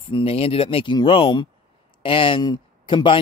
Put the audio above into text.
And they ended up making Rome and combining.